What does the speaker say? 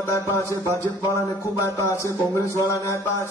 આપ્યા હશે, ભાજપ વાળાને ખૂબ આપ્યા હશે, કોંગ્રેસ વાળાને આપ્યા.